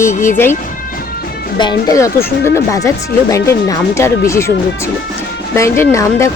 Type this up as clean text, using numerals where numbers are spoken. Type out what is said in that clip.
এগিয়ে যাই। ব্যান্ডটা যত সুন্দর না বাজাচ্ছিল, ব্যান্ডের নামটা আরও বেশি সুন্দর ছিল। ব্যান্ডের নাম দেখো।